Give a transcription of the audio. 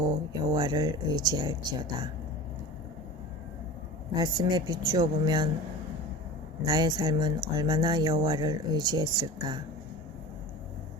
여호와를 의지할지어다. 말씀에 비추어 보면 나의 삶은 얼마나 여호와를 의지했을까?